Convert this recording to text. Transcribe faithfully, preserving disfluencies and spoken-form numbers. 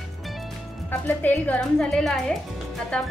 आपलं तेल गरम झालेलं आहे. आता.